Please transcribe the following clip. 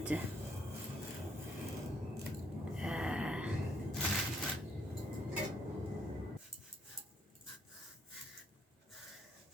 Aja.